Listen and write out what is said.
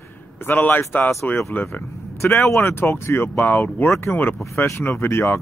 It's not a lifestyle, it's a way of living. Today I want to talk to you about working with a professional videographer.